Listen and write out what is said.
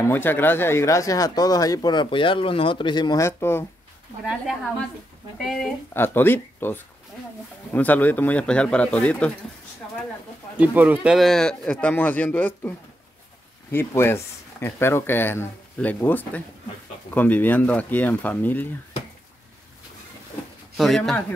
Muchas gracias y gracias a todos allí por apoyarlos. Nosotros hicimos esto. Gracias a ustedes. A toditos. Un saludito muy especial para toditos. Y por ustedes estamos haciendo esto. Y pues espero que les guste conviviendo aquí en familia. Todita.